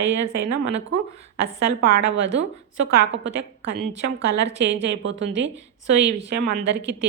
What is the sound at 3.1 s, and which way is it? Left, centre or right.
A woman's voice, right.